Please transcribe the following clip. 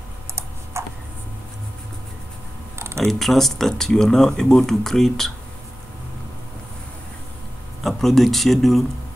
I trust that you are now able to create a project schedule.